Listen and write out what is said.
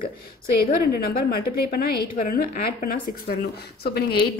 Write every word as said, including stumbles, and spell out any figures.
So ஏதோ ரெண்டு number multiply பண்ணால் எயிட் வரணும், ஆட் பண்ணால் சிக்ஸ் வரணும். ஸோ இப்போ நீங்கள் எயிட்.